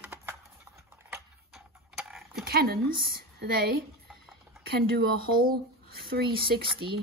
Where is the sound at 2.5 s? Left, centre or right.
Right.